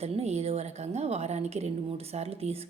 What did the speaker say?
ఏదో రకంగా వారానికి 2-3 సార్లు.